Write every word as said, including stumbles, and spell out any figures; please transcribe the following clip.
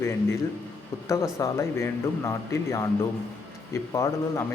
வேண்டில் புத்தகசாலை வேண்டும் நாட்டில் யாண்டும். இப்பாடல்கள்.